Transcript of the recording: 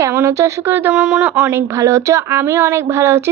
কেমন আছো? আশা করি তোমরা মনে অনেক ভালো আছো। আমি অনেক ভালো আছি।